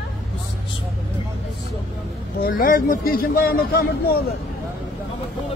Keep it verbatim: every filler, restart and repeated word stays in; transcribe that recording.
Po larg më të keqen vaja me kamerë të madhe.